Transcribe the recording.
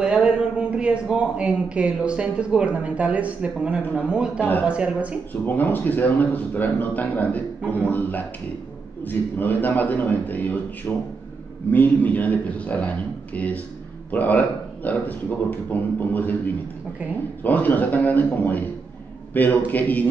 ¿Puede haber algún riesgo en que los entes gubernamentales le pongan alguna multa o pase algo así? Supongamos que sea una constructora no tan grande como la que, es decir, que no venda más de 98 mil millones de pesos al año, que es, ahora te explico por qué pongo ese límite. Supongamos que no sea tan grande como ella, pero que